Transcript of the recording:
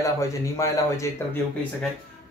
હોય છે, નિમાયેલા હોય છે, એક તરફથી એવું કહી શકાય.